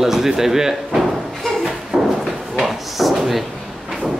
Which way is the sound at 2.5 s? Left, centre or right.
Centre.